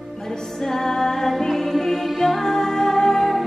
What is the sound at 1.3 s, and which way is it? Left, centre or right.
Music, centre.